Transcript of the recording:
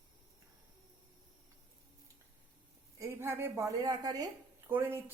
এইভাবে বলের আকারে করে নিচ্ছি।